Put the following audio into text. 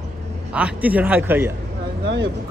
啊，地铁上还可以。咱也不。